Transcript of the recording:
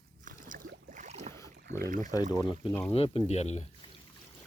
บ่ได้มาใส่โดนแล้วพี่น้องเอ้ยเป็นเดือนเลย